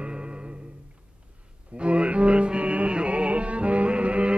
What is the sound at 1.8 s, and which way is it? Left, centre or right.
Music, right.